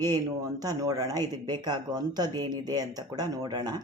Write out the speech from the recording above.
ಏನು ಅಂತ ನೋಡೋಣ. ಇದಕ್ಕೆ ಬೇಕಾಗುವಂಥದ್ದು ಏನಿದೆ ಅಂತ ಕೂಡ ನೋಡೋಣ.